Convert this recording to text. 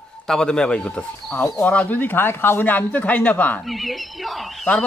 তা বাদে মেয়ে বাই করতেছি। ওরা যদি খায় খাবো না, আমি তো খাই না পান। তারপর।